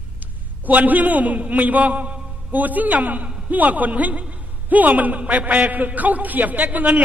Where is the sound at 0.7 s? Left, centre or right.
Right.